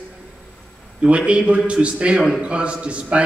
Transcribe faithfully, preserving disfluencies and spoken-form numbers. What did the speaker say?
You were able to stay on course despite